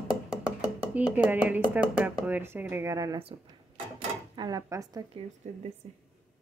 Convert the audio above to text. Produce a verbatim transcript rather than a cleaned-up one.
Y quedaría lista para poderse agregar a la sopa, a la pasta que usted desee.